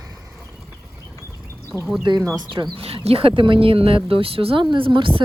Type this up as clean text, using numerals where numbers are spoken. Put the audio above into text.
Погоди і настрою. Їхати мені не до Сюзанни з Марселем.